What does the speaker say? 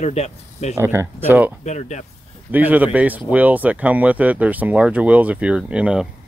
Depth measurement. Okay, so better depth. These are the base wheels that come with it. There's some larger wheels if you're in a